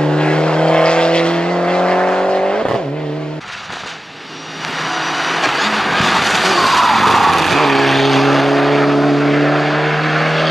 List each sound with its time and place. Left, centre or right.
0.1 s vehicle: left
4.7 s vehicle: centre